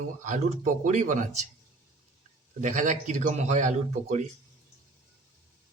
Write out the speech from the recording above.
আলুর পকোড়ি বানাচ্ছে। তো দেখা যাক কীরকম হয় আলুর পকোড়ি।